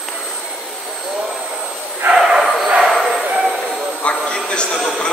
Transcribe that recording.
Aqui testando.